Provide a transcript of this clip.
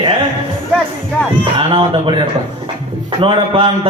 ಅನಾಹುತ ಬಿಡ್ರಿಯಪ್ಪ. ನೋಡಪ್ಪ ಅಂತ.